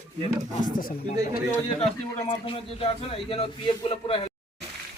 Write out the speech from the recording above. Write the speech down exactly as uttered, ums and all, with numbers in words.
কিন্তু এখানে ওই যে ট্রাস্টি বোর্ডের মাধ্যমে যেটা আছে না, এখানে পিএফ গুলো পুরো।